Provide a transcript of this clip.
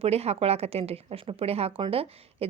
ಪುಡಿ ಹಾಕೊಳಕತ್ತೀನಿ ರೀ. ಅರ್ಶಿನ ಪುಡಿ ಹಾಕ್ಕೊಂಡು.